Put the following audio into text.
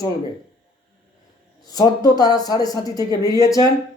চলবে। সদ্য তারা সাড়ে সাতি থেকে বেরিয়েছেন।